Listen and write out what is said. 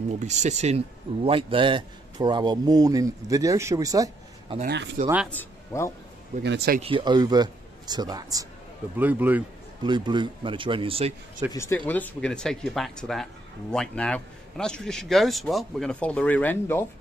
We'll be sitting right there for our morning video, shall we say. And then after that, well, we're going to take you over to that, the blue, blue, blue, blue Mediterranean Sea. So if you stick with us, we're going to take you back to that right now. And as tradition goes, well, we're going to follow the rear end of